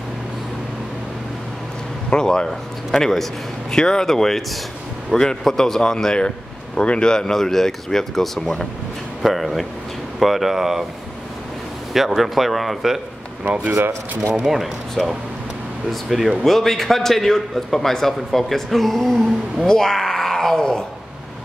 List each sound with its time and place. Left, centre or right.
2.0 s a man's voice: centre
11.9 s a man's voice: centre
13.4 s speech: right
14.4 s a man's voice: centre